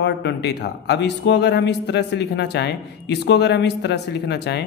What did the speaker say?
20 था। अब इसको अगर हम इस तरह से लिखना चाहें, इसको अगर हम इस तरह से लिखना चाहें।